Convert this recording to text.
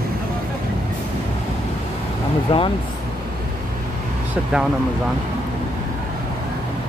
Amazon's shut down Amazon.